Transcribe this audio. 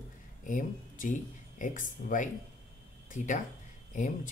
M G x y theta, M.